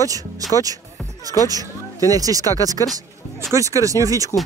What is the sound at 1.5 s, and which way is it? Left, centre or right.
Speech, right.